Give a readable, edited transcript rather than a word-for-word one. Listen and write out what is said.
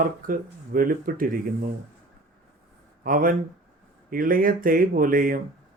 വെളിപ്പെട്ടിരിക്കുന്നു. അവൻ ഇളയ തേയ് പോലെയും.